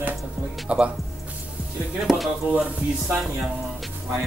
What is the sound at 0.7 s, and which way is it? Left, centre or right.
Speech, right.